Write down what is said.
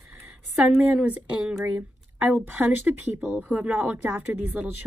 Sunman was angry. I will punish the people who have not looked after these little children.